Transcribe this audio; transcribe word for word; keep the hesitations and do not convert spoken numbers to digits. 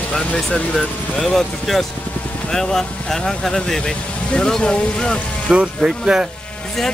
Ben Veysel Güler. Merhaba Türker. Merhaba Erhan Karazeybek. Merhaba Oğulcan. Dur bekle. Bizi hep